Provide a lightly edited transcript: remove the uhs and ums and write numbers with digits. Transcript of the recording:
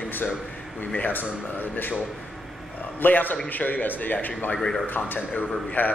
So we may have some initial layouts that we can show you as they actually migrate our content over. We have